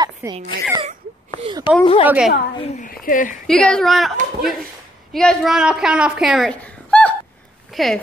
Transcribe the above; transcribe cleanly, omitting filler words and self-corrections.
Thing, right? Oh my god. Okay. You guys run. You guys run. I'll count off cameras. Okay.